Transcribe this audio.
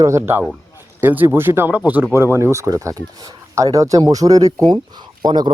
হচ্ছে ডাউল, এলচি ভুসিটা আমরা প্রচুর পরিমাণে ইউজ করে থাকি। আর এটা হচ্ছে মসুরেরই কোন অনেক।